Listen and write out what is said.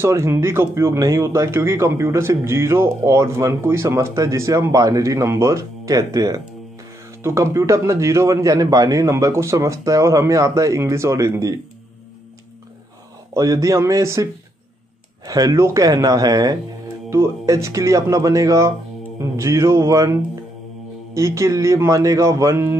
और हिंदी का उपयोग नहीं होता है, क्योंकि कंप्यूटर सिर्फ 0 और 1 को ही समझता है, जिसे हम बाइनरी नंबर कहते हैं। तो कंप्यूटर अपना 0 1 यानी बाइनरी नंबर को समझता है और हमें आता है इंग्लिश और हिंदी। और यदि हमें सिर्फ हेलो कहना है तो एच के लिए अपना बनेगा 0 1, ई के लिए मानेगा 1।